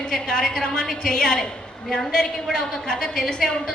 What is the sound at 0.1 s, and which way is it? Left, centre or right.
A man's voice, centre.